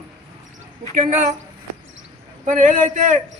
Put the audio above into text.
ముఖ్యంగా తను ఏదైతే